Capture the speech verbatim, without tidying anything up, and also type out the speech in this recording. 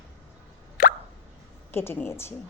কেটে নিয়েছি।